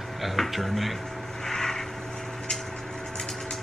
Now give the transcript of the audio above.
Out of Germany.